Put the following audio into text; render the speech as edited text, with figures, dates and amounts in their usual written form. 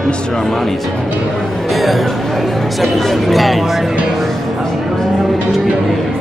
Mr. Armani's home. Yeah. Prepare yourself to be made.